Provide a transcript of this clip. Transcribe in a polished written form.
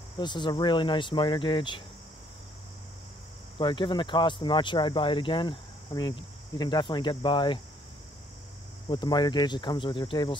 This is a really nice miter gauge, but given the cost, I'm not sure I'd buy it again. I mean, you can definitely get by with the miter gauge that comes with your table.